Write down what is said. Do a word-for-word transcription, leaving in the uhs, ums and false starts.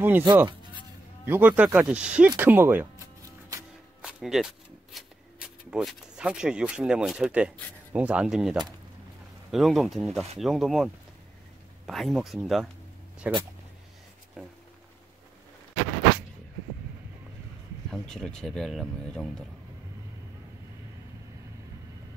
분이서 유월달까지 실컷 먹어요. 이게 뭐 상추 욕심내면 절대 농사 안 됩니다. 이 정도면 됩니다. 이 정도면 많이 먹습니다. 제가 상추를 재배하려면 이 정도로.